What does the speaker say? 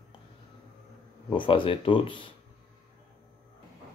Vou fazer todos.